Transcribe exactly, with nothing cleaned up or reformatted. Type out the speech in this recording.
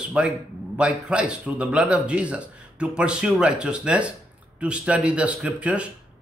By, by Christ, through the blood of Jesus, to pursue righteousness, to study the scriptures.